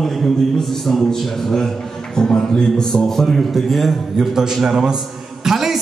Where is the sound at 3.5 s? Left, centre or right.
Centre.